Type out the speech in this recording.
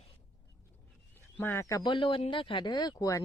หมากกะบ่หล่นเด้อค่ะเด้อ ขั่ว